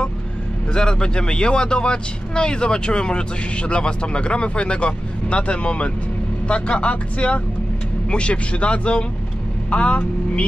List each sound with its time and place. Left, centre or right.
0.7 s speech: left